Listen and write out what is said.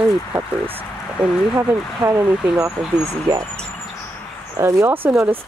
Peppers, and we haven't had anything off of these yet. You also notice